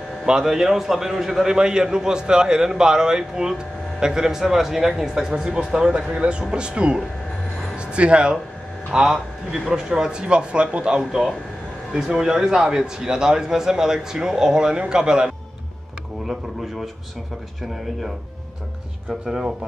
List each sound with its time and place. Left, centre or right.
0.3 s a man's voice: centre
7.7 s music: right
8.9 s a man's voice: centre
10.2 s a man's voice: right
16.3 s a sound: centre
19.2 s a man's voice: centre